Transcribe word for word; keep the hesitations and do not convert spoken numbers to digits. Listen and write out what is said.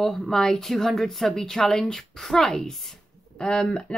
My two hundred subby challenge prize. Um, now